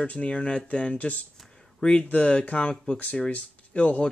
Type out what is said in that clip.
Searching the internet, then just read the comic book series. It'll hold.